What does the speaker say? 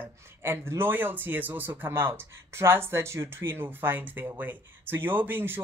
And loyalty has also come out. Trust that your twin will find their way. So you're being shown.